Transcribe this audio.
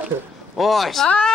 おい。